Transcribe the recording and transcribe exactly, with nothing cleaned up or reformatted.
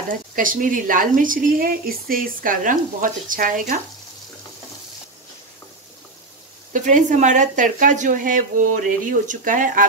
आधा कश्मीरी लाल मिर्च ली है, इससे इसका रंग बहुत अच्छा आएगा। तो फ्रेंड्स, हमारा तड़का जो है वो रेडी हो चुका है। आप।